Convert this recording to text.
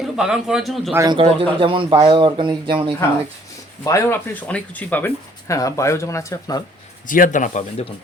বাগান করার জন্য বাগান করার জন্য যেমন বায়ো অর্গানিক, যেমন এখানে বায়োর আপনি অনেক কিছুই পাবেন। হ্যাঁ, বায়ো যেমন আছে আপনার জিয়ার দানা পাবেন, দেখুন।